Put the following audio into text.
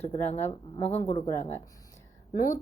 இருக்கிறாங்க, முகம் கொடுக்குறாங்க.